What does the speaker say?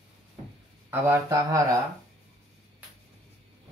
আবার তাহারা।